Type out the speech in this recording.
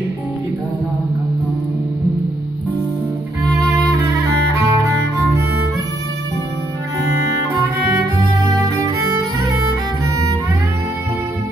Ita la kama.